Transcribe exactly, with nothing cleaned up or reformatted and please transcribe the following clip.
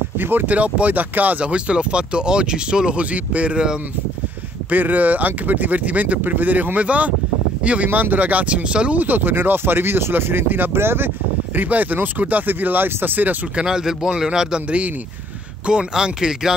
Li porterò poi da casa, questo l'ho fatto oggi solo così per, per, anche per divertimento e per vedere come va. Io vi mando ragazzi un saluto, tornerò a fare video sulla Fiorentina a breve. Ripeto, non scordatevi la live stasera sul canale del buon Leonardo Andreini con anche il grande